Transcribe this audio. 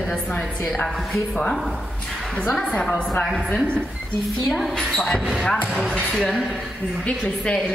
Das neue CLA Coupé vor. Besonders herausragend sind die vier, vor allem rahmenlose Türen, die sind wirklich sehr